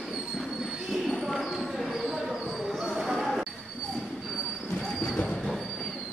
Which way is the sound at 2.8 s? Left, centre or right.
Centre.